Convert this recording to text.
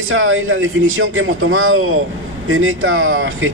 Esa es la definición que hemos tomado en esta gestión.